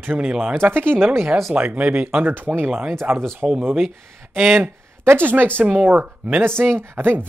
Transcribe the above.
Too many lines. I think he literally has like maybe under 20 lines out of this whole movie. And that just makes him more menacing. I think